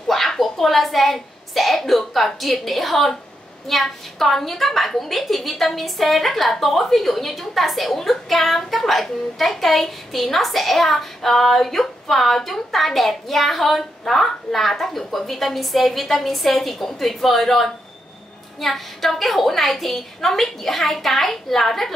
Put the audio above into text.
Quả của collagen sẽ được triệt để hơn nha. Còn như các bạn cũng biết thì vitamin C rất là tốt, ví dụ như chúng ta sẽ uống nước cam, các loại trái cây thì nó sẽ giúp chúng ta đẹp da hơn. Đó là tác dụng của vitamin C. Vitamin C thì cũng tuyệt vời rồi nha. Trong cái hũ này thì nó mix giữa hai cái là rất.